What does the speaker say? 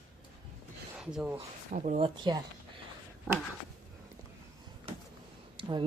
જો આપણું હથિયાર. હા, હવે.